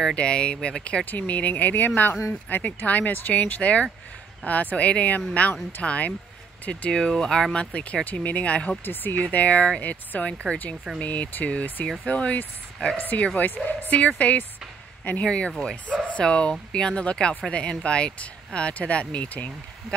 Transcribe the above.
Day. We have a care team meeting, 8 a.m. Mountain. I think time has changed there. So 8 a.m. Mountain time to do our monthly care team meeting. I hope to see you there. It's so encouraging for me to see your voice, see your face, and hear your voice. So be on the lookout for the invite to that meeting.